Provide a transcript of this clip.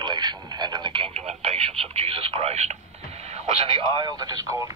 And in the kingdom and patience of Jesus Christ, was in the isle that is called.